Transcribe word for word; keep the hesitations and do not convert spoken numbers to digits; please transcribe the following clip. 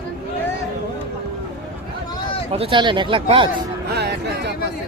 কত চাইলেন? এক লাখ পাঁচ? হ্যাঁ, এক লাখ।